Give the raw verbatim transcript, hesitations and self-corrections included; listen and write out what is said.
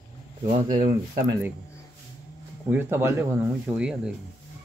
Pero vamos a hacer un examen, le dijo. Como yo estaba lejos, no mucho oía, le dijo.